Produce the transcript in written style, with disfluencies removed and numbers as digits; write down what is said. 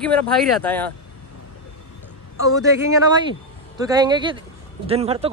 कि मेरा भाई रहता है यहाँ, और वो देखेंगे ना भाई तो कहेंगे कि दिन भर तो।